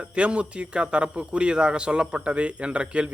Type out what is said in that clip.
தேமுதிக தரப்பு கூறியதாக சொல்லப்பட்டதே என்ற கேள்வி.